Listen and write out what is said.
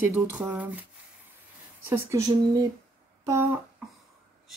D'autres. C'est parce que je ne l'ai pas.